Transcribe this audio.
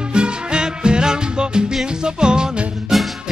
Esperando pienso poner.